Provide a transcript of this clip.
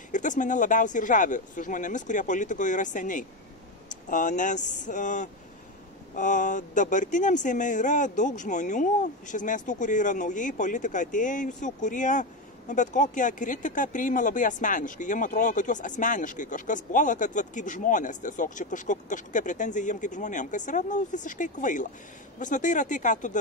Ir tas mane labiausiai ir žavi su žmonėmis, kurie politikoje yra seniai. Nes dabartiniam Seime yra daug žmonių, iš esmės tų, kurie yra naujai į politiką atėjusių, kurie, nu, bet kokią kritiką priima labai asmeniškai. Jiem atrodo, kad juos asmeniškai kažkas puola, kad vat, kaip žmonės tiesiog, čia kažkokia pretenzija jiem kaip žmonėm, kas yra, nu, visiškai kvaila. Ta prasme, tai yra tai, ką tu